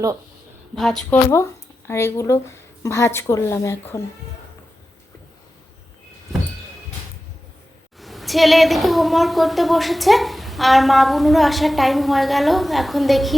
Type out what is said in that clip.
ভাঁজ করব, আর এগুলো ভাঁজ করলাম এখন। ছেলে এদিকে হোমওয়ার্ক করতে বসেছে, আর মা বোনেরও আসার টাইম হয়ে গেল। এখন দেখি।